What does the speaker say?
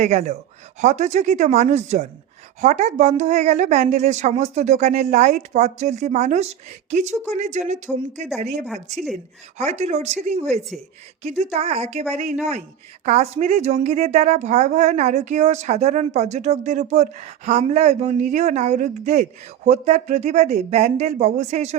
গেল। হতচকিত মানুষজন। হঠাৎ বন্ধ হয়ে গেল ব্যান্ডেলের সমস্ত দোকানের লাইট। পথ চলতি মানুষ কিছুক্ষণের জন্য থমকে দাঁড়িয়ে ভাবছিলেন হয়তো লোডশেডিং হয়েছে, কিন্তু তা একেবারেই নয়। কাশ্মীরে জঙ্গিদের দ্বারা ভয়াবহ নারকীয় সাধারণ পর্যটকদের উপর হামলা এবং নিরীহ নাগরিকদের হত্যার প্রতিবাদে ব্যান্ডেল ব্যবসায়ী।